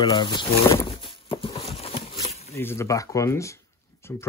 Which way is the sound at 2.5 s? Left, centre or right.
Centre.